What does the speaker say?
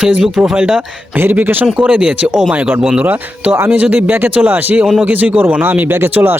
Facebook প্রোফাইলটা verification করে দিয়েছি। ও মাই গড বন্ধুরা, তো আমি যদি ব্যাকে চলে আসি, অন্য কিছুই করব না, আমি ব্যাকে চলে।